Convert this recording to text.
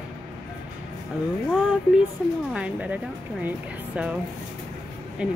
I love me some wine, but I don't drink, so anyway.